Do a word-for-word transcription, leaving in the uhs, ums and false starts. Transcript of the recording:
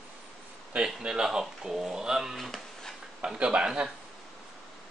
Thì đây là hộp của um, bản cơ bản ha.